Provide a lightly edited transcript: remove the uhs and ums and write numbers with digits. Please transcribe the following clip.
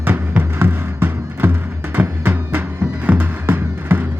(no speech)